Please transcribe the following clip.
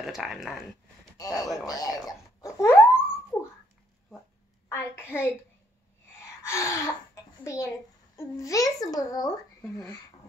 At a time, then that wouldn't work out. Ooh! What? I could be invisible. Mm-hmm.